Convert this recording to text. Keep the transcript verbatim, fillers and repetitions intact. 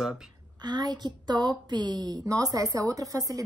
Ai, que top! Nossa, essa é outra facilidade.